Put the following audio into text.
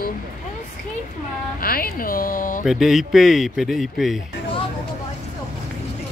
I know. PDIP, PDIP.